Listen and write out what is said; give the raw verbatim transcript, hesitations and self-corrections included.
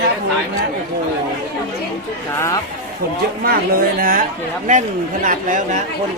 ครับผมนะโอ้โห ครับ คนเยอะมากเลยนะฮะแน่นขนาดแล้วนะคน